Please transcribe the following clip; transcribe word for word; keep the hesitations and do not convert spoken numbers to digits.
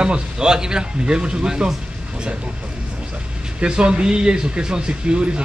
No, aquí mira. Miguel, mucho gusto. ¿Qué son D Js o qué son securities?